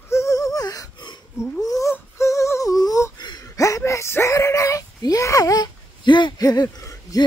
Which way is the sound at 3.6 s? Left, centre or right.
Left.